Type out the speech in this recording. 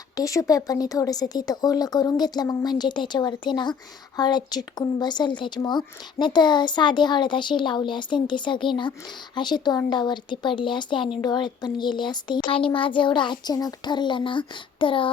Tissue पेपरने थोडंसं तिथं ओलं करून घेतलं मग, म्हणजे त्याच्यावरती ना हळद चिटकून बसेल त्याच्यामुळं. नाही तर साधी हळद अशी लावली असते आणि ती सगळी ना अशी तोंडावरती पडली असते आणि डोळ्यात पण गेली असती. आणि माझं एवढं अचानक ठरलं ना तर.